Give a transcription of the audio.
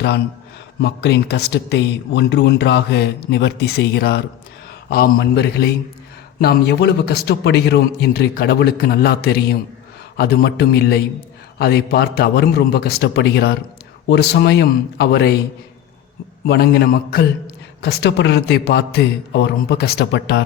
மக்களின் கஷ்டத்தை ஒன்று ஒன்றாக நிவர்த்தி செய்கிறார். ஆம் அன்பர்களே, நாம் எவ்வளவு கஷ்டப்படுகிறோம் என்று கடவுளுக்கு நல்லா தெரியும். அது மட்டும் இல்லை, அதை பார்த்து அவரும் ரொம்ப கஷ்டப்படுகிறார். ஒரு சமயம் அவரை வணங்கின மக்கள் கஷ்டப்படுறதை பார்த்து அவர் ரொம்ப கஷ்டப்பட்டார்.